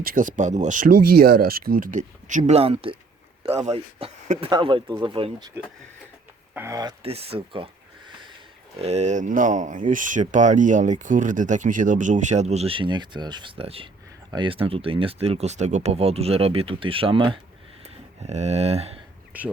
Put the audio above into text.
Spadła, szlugi jarasz, kurde, czy blanty. Dawaj, dawaj tą zapalniczkę. A ty suko. No, już się pali, ale kurde, tak mi się dobrze usiadło, że się nie chce aż wstać. A jestem tutaj nie tylko z tego powodu, że robię tutaj szamę. Przy